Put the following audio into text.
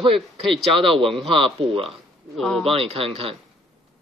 会可以交到文化部啦，我帮你看看。